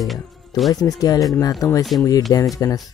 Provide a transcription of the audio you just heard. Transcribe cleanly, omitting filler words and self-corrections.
तो वैसे मैं इसके आइलैंड में आता हूँ, वैसे मुझे डैमेज करना।